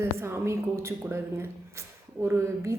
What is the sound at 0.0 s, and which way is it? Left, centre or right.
A woman's voice, right.